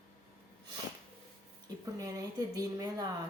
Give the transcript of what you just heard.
ఇప్పుడు నేనైతే దీని మీద.